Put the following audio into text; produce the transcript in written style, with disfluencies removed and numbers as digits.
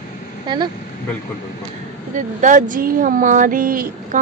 है ना? बिल्कुल बिल्कुल। रिद्दा जी हमारी।